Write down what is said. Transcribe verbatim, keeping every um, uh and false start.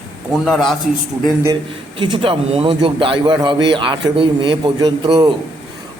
কন্যা রাশির স্টুডেন্টদের কিছুটা মনোযোগ ডাইভার্ট হবে আঠেরোই মে পর্যন্ত।